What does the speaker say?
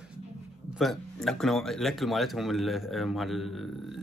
فاكو نوع الأكل مالتهم مال.